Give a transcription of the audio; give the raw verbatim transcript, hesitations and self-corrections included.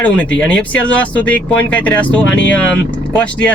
होऊन येते. आणि F C R जो असतो ते एक पॉईंट काहीतरी असतो आणि कॉस्ट जी.